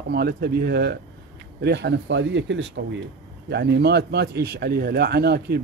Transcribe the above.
مالتها بها ريحه نفاذيه كلش قوية، يعني ما تعيش عليها لا عناكب.